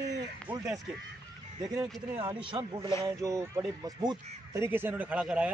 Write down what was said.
Built है इसके, देख रहे हैं कितने आलीशान बुल्ट लगाए हैं जो बड़े मजबूत तरीके से इन्होंने खड़ा कराया।